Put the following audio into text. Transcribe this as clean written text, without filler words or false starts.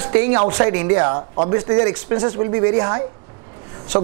Staying outside India, obviously their expenses will be very high. So